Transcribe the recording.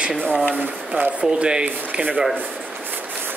On full-day kindergarten.